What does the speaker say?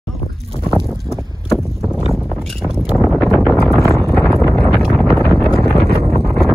Oh, come on.